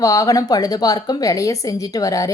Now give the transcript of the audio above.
வாகனம் பழுது பார்க்கும் வேலையை செஞ்சுட்டு வராரு.